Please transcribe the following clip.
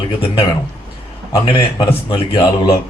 നൽകുക തന്നെ വേണം. അങ്ങനെ മനസ്സ് നൽകിയ ആളുകൾ.